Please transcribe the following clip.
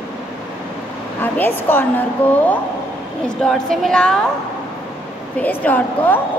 अब इस कॉर्नर को इस डॉट से मिलाओ, फिर इस डॉट को।